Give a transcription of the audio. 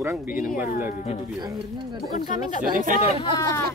Kurang bikin yang baru lagi gitu dia. Bukan kami nggak Jadi kita berusaha.